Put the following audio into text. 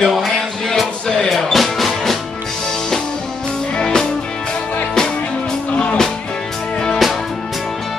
Your hands to yourself.